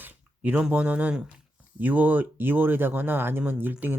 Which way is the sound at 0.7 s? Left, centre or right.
Right.